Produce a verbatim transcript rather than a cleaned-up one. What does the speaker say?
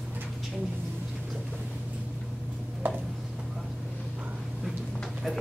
Changing into awareness, cosplay. Okay.